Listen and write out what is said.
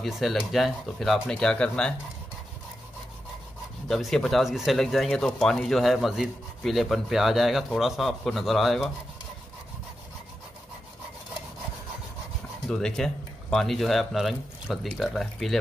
घिसे लग जाएं तो फिर आपने क्या करना है, जब इसके 50 घिसे लग जाएंगे तो पानी जो है मज़ीद पीलेपन पे आ जाएगा, थोड़ा सा आपको नज़र आएगा। तो देखें पानी जो है अपना रंग बदली कर रहा है, पीले।